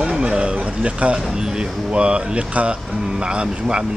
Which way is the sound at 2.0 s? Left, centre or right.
Right.